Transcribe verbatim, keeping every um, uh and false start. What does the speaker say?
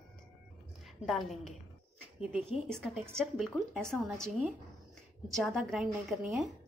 डाल लेंगे। ये देखिए, इसका टेक्सचर बिल्कुल ऐसा होना चाहिए, ज़्यादा ग्राइंड नहीं करनी है।